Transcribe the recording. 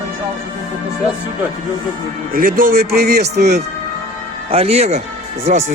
Сядь сюда, тебе удобнее будет. Ледовый приветствует Олега. Здравствуйте.